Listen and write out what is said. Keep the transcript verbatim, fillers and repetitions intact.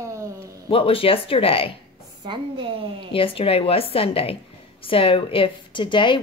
What was yesterday? Sunday. Yesterday was Sunday. So if today